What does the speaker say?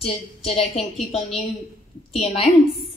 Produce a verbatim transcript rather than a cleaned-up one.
Did, did I think people knew the amounts?